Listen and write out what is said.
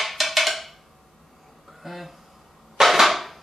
Okay.